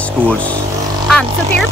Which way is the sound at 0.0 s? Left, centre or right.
Centre.